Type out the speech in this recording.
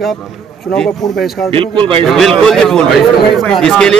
आप चुनाव का पूर्ण बहिष्कार? बिल्कुल भाई, बिल्कुल जी, पूर्ण। इसके लिए।